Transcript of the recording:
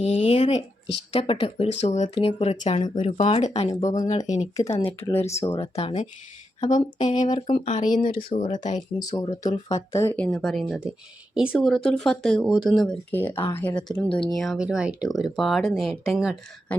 ഏറെ ഇഷ്ടപ്പെട്ട ഒരു സൂറത്തിനെ കുറിച്ചാണ്. ഒരുപാട് അനുഭവങ്ങൾ എനിക്ക് തന്നിട്ടുള്ളൊരു സൂറത്താണ്. അപ്പം ഏവർക്കും അറിയുന്നൊരു സൂറത്തായിരിക്കും സൂറത്തുൽ ഫത്ത് എന്ന് പറയുന്നത്. ഈ സൂറത്തുൽ ഫത്ത് ഓതുന്നവർക്ക് ആഖിറത്തിലും ദുനിയാവിലുമായിട്ട് ഒരുപാട് നേട്ടങ്ങൾ.